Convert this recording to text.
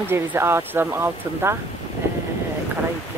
Cevizi ağaçların altında Karayipler.